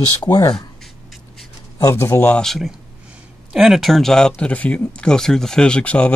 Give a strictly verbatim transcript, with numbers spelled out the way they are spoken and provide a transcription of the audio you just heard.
The square of the velocity. And it turns out that if you go through the physics of